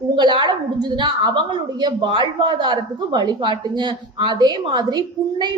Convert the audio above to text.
உங்களால முடிஞ்சதுன்னா அவங்களுடைய வாழ்வாதாரத்துக்கு வழிகாட்டுங்க. அதே மாதிரி புன்னை.